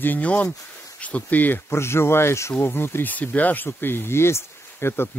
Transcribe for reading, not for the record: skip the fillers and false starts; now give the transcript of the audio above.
Что ты проживаешь его внутри себя, что ты есть этот.